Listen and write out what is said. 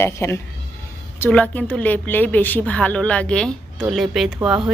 দেখেন চুলা কিন্তু লেপলেই বেশি ভালো লাগে, তো লেপে ধোয়া হয়ে।